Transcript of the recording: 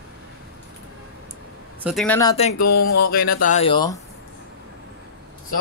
So tingnan natin kung okay na tayo. So